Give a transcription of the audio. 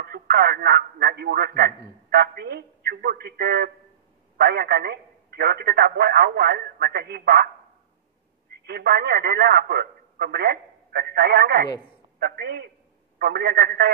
Sukar nak diuruskan. Tapi cuba kita bayangkan eh, kalau kita tak buat awal macam hibah. Hibah ni adalah apa? Pemberian kasih sayang kan? Yes. Tapi pemberian kasih sayang.